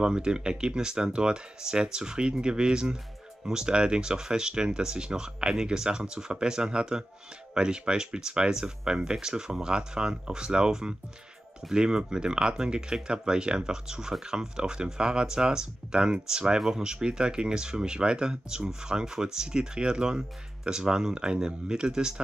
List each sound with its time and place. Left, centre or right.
0.0 s speech: right